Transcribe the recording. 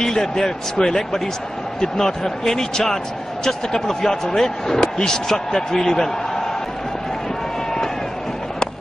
Fielded there at square leg, but he did not have any chance. Just a couple of yards away, he struck that really well.